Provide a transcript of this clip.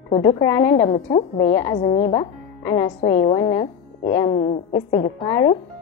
To duk ranar da mutum bai yi azumi ba, ana so ya yi wannan istighfarin.